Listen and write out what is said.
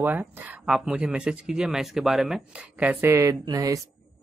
हुआ है। आप मुझे मैसेज कीजिए, मैं इसके बारे में कैसे इस।